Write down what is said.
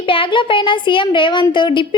బ్యాగుల పైన CM Revanth, deputy